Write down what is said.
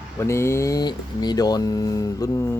วันนี้มีโดรนรุ่น